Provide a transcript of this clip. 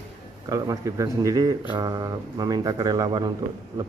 Kalau Mas Gibran sendiri meminta ke relawan untuk